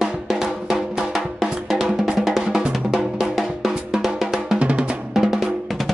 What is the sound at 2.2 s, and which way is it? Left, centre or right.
Drum, centre.